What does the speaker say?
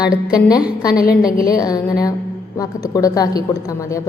നടുക്കന്നെ കനലുണ്ടെങ്കിൽ ഇങ്ങനെ വക്കത്ത് കൂടെ ഒക്കെ ആക്കി കൊടുത്താൽ മതി. അപ്പോൾ.